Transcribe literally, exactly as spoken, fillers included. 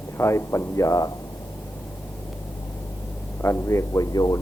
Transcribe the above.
ใช้ปัญญา อันเรียกว่าโย